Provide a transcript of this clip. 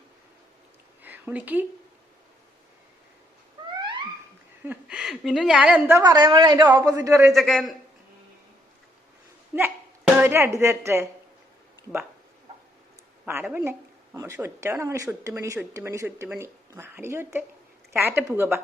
വിളിക്ക്. പിന്നെ ഞാൻ എന്താ പറയാൻ അതിന്റെ ഓപ്പോസിറ്റ് പറയാ ചെക്കൻ. ഒരടി തരട്ടെ. ബാ വാട പെണ്ണെ, നമ്മൾ ഷൊറ്റാണ് അങ്ങനെ ഷൊറ്റുമണി ഷൊറ്റുമണി ഷൊറ്റുമണി വാടി ഷൊറ്റെ ചാറ്റ പോവുക ബാ.